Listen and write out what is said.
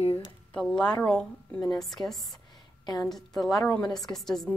The lateral meniscus, and the lateral meniscus does